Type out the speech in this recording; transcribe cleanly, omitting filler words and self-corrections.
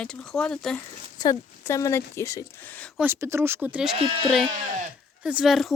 Виходити. Це мене тішить. Ось петрушку трішки зверху.